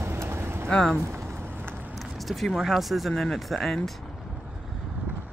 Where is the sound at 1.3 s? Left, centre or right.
Right.